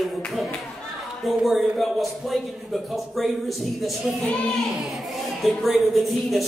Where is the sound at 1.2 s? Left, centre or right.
Centre.